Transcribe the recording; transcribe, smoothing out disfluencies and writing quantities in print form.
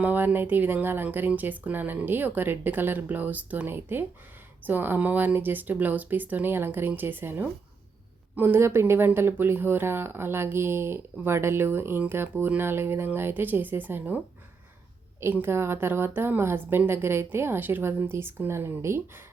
అమ్మవారిని అయితే ఈ విధంగా అలంకరించేసుకున్నానండి ఒక రెడ్ కలర్ బ్లౌజ్తోనైతే. సో అమ్మవారిని జస్ట్ బ్లౌజ్ పీస్తోనే అలంకరించేశాను. ముందుగా పిండి వంటలు పులిహోర, అలాగే వడలు, ఇంకా పూర్ణాలు ఈ విధంగా అయితే చేసేసాను. ఇంకా ఆ తర్వాత మా హస్బెండ్ దగ్గర అయితే ఆశీర్వాదం తీసుకున్నానండి.